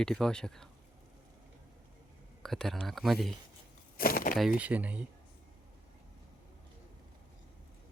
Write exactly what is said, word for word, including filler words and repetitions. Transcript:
पाहू शकता, खतरनाकमध्ये काही विषय नाही.